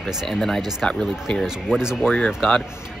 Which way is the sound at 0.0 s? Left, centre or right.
Centre.